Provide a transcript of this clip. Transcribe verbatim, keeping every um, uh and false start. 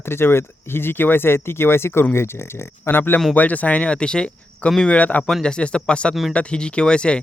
रात्रीच्या वेळेत ही जी के Y C आहे ती के वाय सी करून घ्यायची आहे. आणि आपल्या मोबाईलच्या सहाय्याने अतिशय कमी वेळात आपण जास्तीत जास्त पाच सात मिनिटात ही जी के वाय सी आहे.